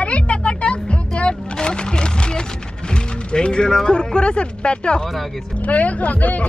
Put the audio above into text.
अरे टकाटक, they are most tastiest. यहीं से ना। कुरकुरे से बेटर। और आगे से।